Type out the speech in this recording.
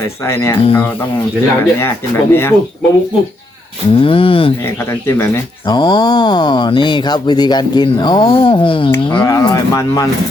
ส่ไส้เนี่ยเขาต้องกินแบบเนี้ยกินแบบเนี้ย Mabuku. อืม นี่เขาต้องจิ้มแบบนี้ อ๋อ นี่ครับวิธีการกินอ๋อ อร่อยอร่อยมันมัน